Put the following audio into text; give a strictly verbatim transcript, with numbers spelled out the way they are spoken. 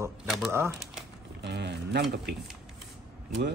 Double R. Ha, enam keping. Dua.